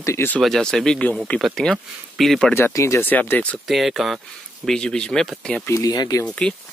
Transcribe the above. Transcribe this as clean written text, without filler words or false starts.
तो इस वजह से भी गेहूं की पत्तियां पीली पड़ जाती हैं। जैसे आप देख सकते हैं कहाँ बीच बीच में पत्तियां पीली हैं गेहूं की।